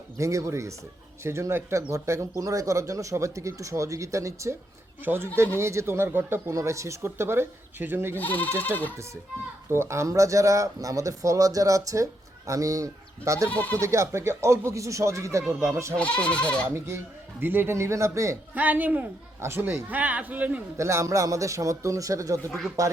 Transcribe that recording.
ভেঙে পড়ে গেছে। সেজন্য একটা ঘরটা এখন পুনরায় করার জন্য সবার থেকে একটু সহযোগিতা নিচ্ছে। সহযোগিতা নিয়ে যে ওনার ঘরটা পুনরায় শেষ করতে পারে সেজন্যই কিন্তু উনি চেষ্টা করতেছে। তো আমরা যারা আমাদের ফলোয়ার যারা আছে, আমি তাদের পক্ষ থেকে আপনাকে অল্প কিছু সহযোগিতা করবো আমার সামর্থ্য অনুসারে। আমি কি দিলে এটা নেবেন আপনি? হ্যাঁ, নিমু। আসলেই? হ্যাঁ, আসলে নিমু। তাহলে আমরা আমাদের সামর্থ্য অনুসারে যতটুকু পারি।